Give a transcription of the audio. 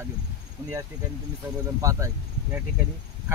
लागेल. म्हणून या ठिकाणी तुम्ही सर्वजण पाहताय, या ठिकाणी.